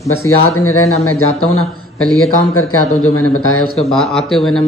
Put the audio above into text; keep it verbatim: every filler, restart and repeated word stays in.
बस याद नहीं रहना, मैं जाता हूँ ना पहले ये काम करके आता हूँ जो मैंने बताया, उसके बाद आते हुए ना।